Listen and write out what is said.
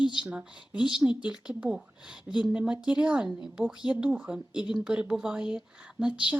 Вічна, вічний тільки Бог. Він не матеріальний, Бог є духом, і Він перебуває над часом.